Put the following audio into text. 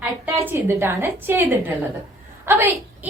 Attach ചെയ്തിട്ടാണ് ചെയ്തിട്ടുള്ളത്. അപ്പൊ